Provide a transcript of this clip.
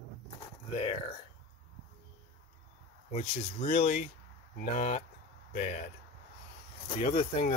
there, which is really not bad. The other thing that